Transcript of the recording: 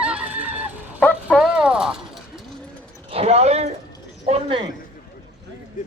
Hoppa. 46-19।